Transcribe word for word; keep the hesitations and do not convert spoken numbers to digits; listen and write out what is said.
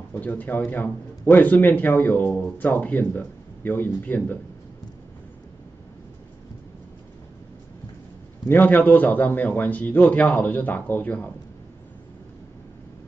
我就挑一挑，我也顺便挑有照片的、有影片的。你要挑多少张没有关系，如果挑好了就打勾就好了。